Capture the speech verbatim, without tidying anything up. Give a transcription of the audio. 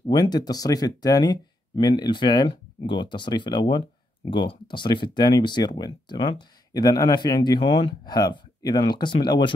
Went التصريف الثاني من الفعل go، التصريف الأول go، التصريف الثاني بصير went، تمام. إذا أنا في عندي هون have، إذا القسم الأول شو؟